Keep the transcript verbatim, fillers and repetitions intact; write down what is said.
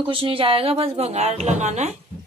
कुछ नहीं जाएगा, बस भंगार लगाना है।